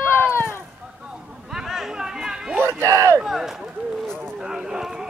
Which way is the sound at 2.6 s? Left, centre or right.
Right.